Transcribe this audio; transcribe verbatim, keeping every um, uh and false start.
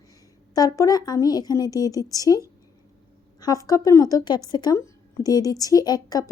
তারপরে আমি এখানে দিয়ে দিচ্ছি হাফ কাপের মতো ক্যাপসিকাম, দিয়ে দিচ্ছি এক কাপের।